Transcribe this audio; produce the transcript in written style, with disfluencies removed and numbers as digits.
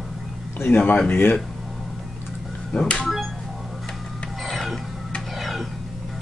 I think that might be it. Nope.